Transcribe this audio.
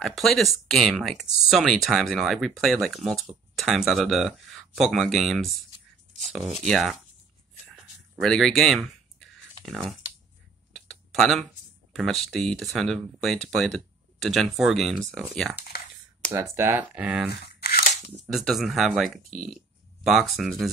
I played this game like so many times, you know, I replayed like multiple times out of the Pokemon games. So yeah, really great game, you know. Platinum, pretty much the definitive way to play the Gen 4 games. So yeah, so that's that. And this doesn't have like the box and